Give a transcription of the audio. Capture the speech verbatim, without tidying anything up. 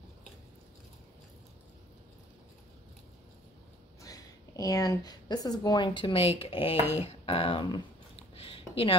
And this is going to make a, um, you know,